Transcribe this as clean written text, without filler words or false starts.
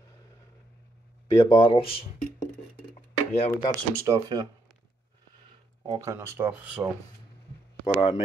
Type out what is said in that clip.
Beer bottles. Yeah, we got some stuff here. All kind of stuff. So, but I